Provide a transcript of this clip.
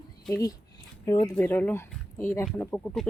এই রোদ বেরোলো। এই দেখো না পুকুরটুকু।